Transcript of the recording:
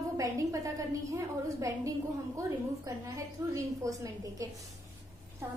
वो बेंडिंग पता करनी है और उस बेंडिंग को हमको रिमूव करना है थ्रू रीइंफोर्समेंट देके। तो।